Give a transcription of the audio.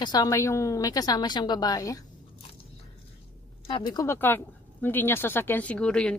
May kasama siyang babae. Sabi ko baka hindi niya sasakyan siguro yun.